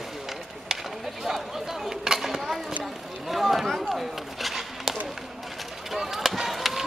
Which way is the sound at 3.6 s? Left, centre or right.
Centre.